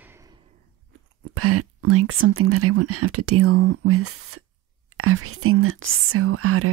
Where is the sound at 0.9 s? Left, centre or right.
Right.